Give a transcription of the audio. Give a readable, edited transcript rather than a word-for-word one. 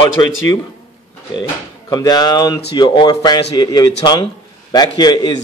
Auditory tube. Okay. Come down to your oropharynx, your tongue. Back here is